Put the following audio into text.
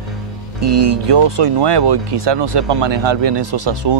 Y yo soy nuevo y quizás no sepa manejar bien esos asuntos.